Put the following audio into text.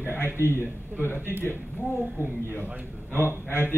Cái IT ấy, tôi đã tiết kiệm vô cùng nhiều. Đúng không? Cái IT.